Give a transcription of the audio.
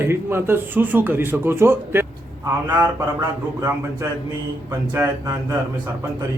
હિત માટે શું શું કરી શકો છો તે? આવનાર પરબડા ગ્રુપ ગ્રામ પંચાયતની પંચાયતના અંદર મેં સરપંચ તરીકે.